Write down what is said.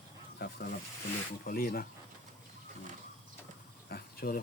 ครับสำหรับตัวเลขของพอลลี่นะ อ่ะโชว์เลย